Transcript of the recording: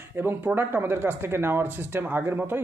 এবং প্রোডাক্ট আমাদের কাছ থেকে নেওয়ার সিস্টেম আগের মতোই।